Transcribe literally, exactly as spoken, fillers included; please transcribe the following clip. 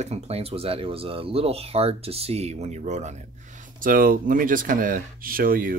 The complaints was that it was a little hard to see when you wrote on it. So let me just kind of show you.